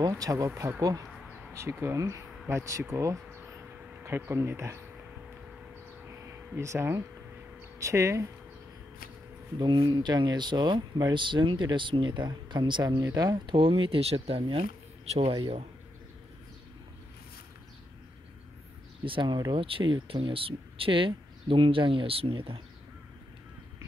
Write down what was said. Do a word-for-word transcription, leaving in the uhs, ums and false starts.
작업하고 지금 마치고 갈 겁니다. 이상 채 농장에서 말씀드렸습니다. 감사합니다. 도움이 되셨다면 좋아요. 이상으로 채유통이었습니다. 채 농장이었습니다.